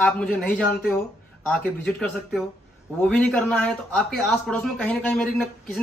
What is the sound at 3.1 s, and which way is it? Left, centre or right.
Speech, centre.